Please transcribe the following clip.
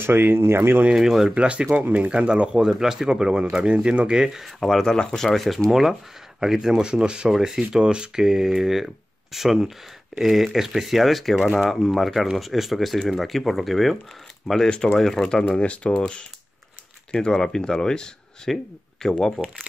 Soy ni amigo ni enemigo del plástico, me encantan los juegos de plástico, pero bueno, también entiendo que abaratar las cosas a veces mola. Aquí tenemos unos sobrecitos que son especiales, que van a marcarnos esto que estáis viendo aquí, por lo que veo, ¿vale? Esto va a ir rotando en estos... Tiene toda la pinta, ¿lo veis? ¿Sí? Qué guapo.